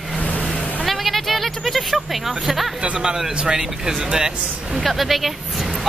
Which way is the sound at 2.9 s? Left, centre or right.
Right.